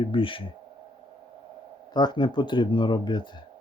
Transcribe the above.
Більший. Так не потрібно робити.